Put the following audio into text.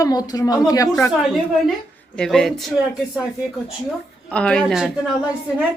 Oturmalık Ama yaprak. Bursa Levale Evet. Onun için herkes sayfaya kaçıyor. Aynen. Gerçekten Allah isteyen.